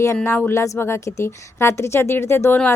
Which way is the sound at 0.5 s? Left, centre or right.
Left.